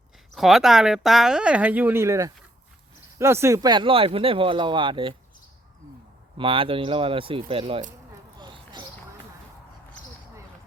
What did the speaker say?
ขอตาเลยตาเอ้ยให้อยู่นี่เลยนะ เราซื้อ800พุ่นได้พอเราว่าเด้ หมาตัวนี้เราว่าเราซื้อ800